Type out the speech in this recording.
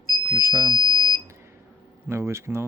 Включаємо. Невеличке.